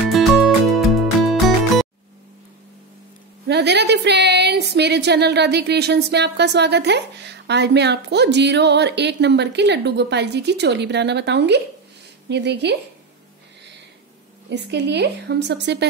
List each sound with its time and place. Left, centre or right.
0.1 s music: centre
3.4 s speech: right
14.5 s speech: right